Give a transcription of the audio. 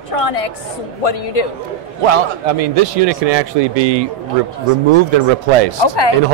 Electronics, what do you do? Well, I mean, this unit can actually be removed and replaced. Okay. In